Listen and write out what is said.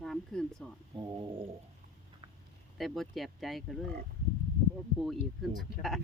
3 คืนซ้อน โอ้ แต่บ่เจ็บใจก็เลยขอปู่อีกคืนสุดท้าย